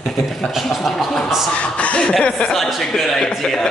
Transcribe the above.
I can pick up chicks with your kids. That's such a good idea.